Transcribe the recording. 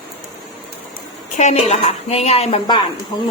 แค่นี้แหละค่ะ ง่ายๆบ้านๆของหนู